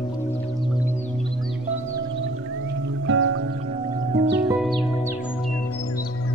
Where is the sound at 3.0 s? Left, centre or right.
Right.